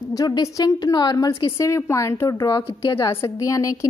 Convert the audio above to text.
جو ڈسٹنکٹ نارملز کسے وی پوائنٹ توں ڈرا کیتیاں جا سکدیاں نیں۔